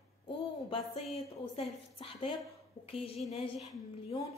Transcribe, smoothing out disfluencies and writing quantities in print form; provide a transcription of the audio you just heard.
وبسيط وسهل في التحضير وكيجي ناجح مليون.